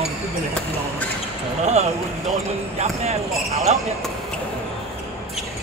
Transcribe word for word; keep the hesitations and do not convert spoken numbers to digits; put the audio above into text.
ขึ้นไปเลยครับลอง เออกูโดนมึงยับแน่กูบอกเอาแล้วเนี่ย